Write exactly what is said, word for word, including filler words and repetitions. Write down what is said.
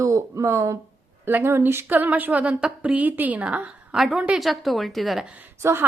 Like ನಿಷ್ಕಲ್ಮಶವಾದಂಥ ಪ್ರೀತಿನ advantage ಆಗಿ ತಗೊಳ್ತಿದ್ದಾರೆ. So.